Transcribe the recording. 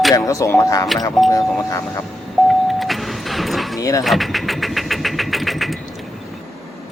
พื่อนก็ส่งมาถามนะครับเพื่อนๆส่งมาถามนะครับ นี้นะครับ